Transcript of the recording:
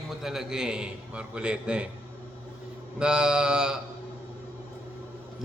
Mo talaga eh, Marcoleta eh. Na.